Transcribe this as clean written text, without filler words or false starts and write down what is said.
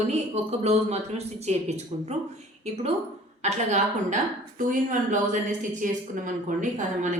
ఒక్క బ్లౌజ్ మాత్రమే స్టిచ్ చేయించుకుంటారు. ఇప్పుడు అట్లా కాకుండా 2 in 1 blouse అనేది స్టిచ్ చేసుకున్నాం అనుకోండి, మనకి.